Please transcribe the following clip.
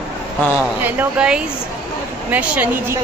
हाँ। Hello guys, मैं शनि जी।